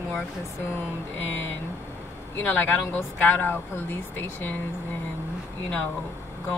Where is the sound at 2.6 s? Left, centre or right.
Left.